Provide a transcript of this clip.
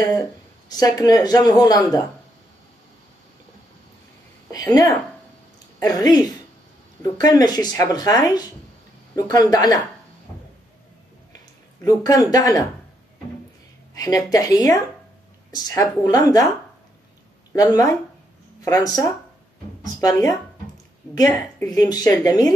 ساكن جا من هولندا. حنا الريف لو كان ماشي صحاب الخارج لو كان ضعنا، لو كان ضعنا. حنا التحية صحاب هولندا، الألمان، فرنسا، اسبانيا، كاع اللي مشى.